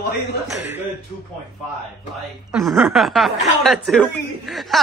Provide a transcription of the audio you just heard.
That's a good 2.5. Like, Two.